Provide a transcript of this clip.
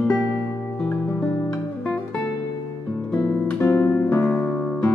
(no speech)